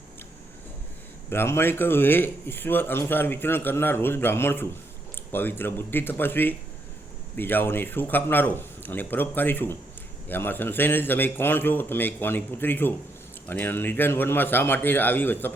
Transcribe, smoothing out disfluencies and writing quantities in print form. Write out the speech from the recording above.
બ્રાહ્મણે કહ્યું, હે ઈશ્વર અનુસાર વિચરણ કરનાર રોજ બ્રાહ્મણ છું. પવિત્ર બુદ્ધિ, તપસ્વી, બીજાઓને સુખ આપનારો અને પરોપકારી છું. એમાં સંશય નથી. તમે કોણ છો? તમે કોની પુત્રી છો? અને નિર્જન વનમાં શા માટે આવી?